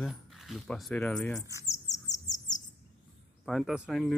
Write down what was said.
Do parceiro ali, ó. Pai não tá saindo.